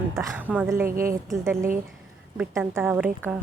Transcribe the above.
ಅಂತ. ಮೊದಲಿಗೆ ಹಿತ್ತಲದಲ್ಲಿ ಬಿಟ್ಟಂಥ ಅವರೇಕಾಳು.